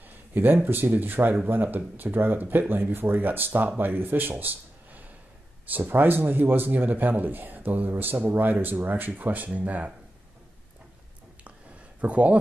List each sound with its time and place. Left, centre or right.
0.3 s speech: right
12.0 s speech: right